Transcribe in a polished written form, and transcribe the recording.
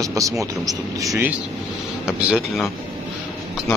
Сейчас посмотрим, что тут еще есть. Обязательно к